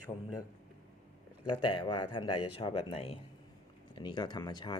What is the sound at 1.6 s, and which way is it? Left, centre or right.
Speech, centre.